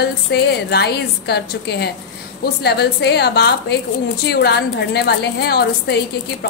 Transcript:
से राइज कर चुके हैं, उस लेवल से अब आप एक ऊंची उड़ान भरने वाले हैं और उस तरीके की।